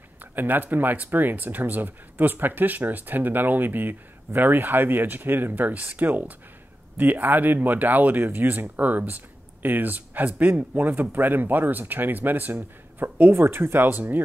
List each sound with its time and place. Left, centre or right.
0.2 s speech: right